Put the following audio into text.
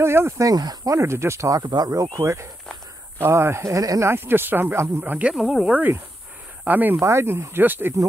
The other thing I wanted to just talk about real quick, and I'm getting a little worried. I mean, Biden just ignored.